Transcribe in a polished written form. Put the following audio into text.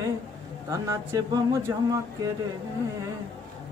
त नाचे बम झमक रे।